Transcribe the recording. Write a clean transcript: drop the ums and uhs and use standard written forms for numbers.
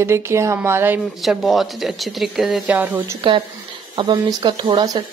ये देखिए हमारा ये मिक्सचर बहुत अच्छे तरीके से तैयार हो चुका है। अब हम इसका थोड़ा सा